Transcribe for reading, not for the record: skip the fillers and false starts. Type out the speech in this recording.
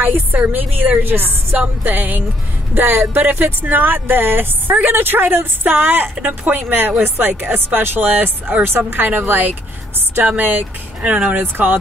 Ice, or maybe there's just something that, but if it's not this, we're gonna try to set an appointment with like a specialist or some kind of like stomach, I don't know what it's called.